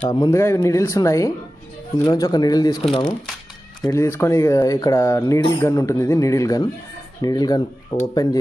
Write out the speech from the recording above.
ముందుగా ఇవి నీడిల్స్ ఉన్నాయి. ఇందులోంచి ఒక నీడిల్ తీసుకుందాము. నీడిల్ తీసుకొని ఇక్కడ నీడిల్ గన్ ఉంటుంది. ఇది needle gun open.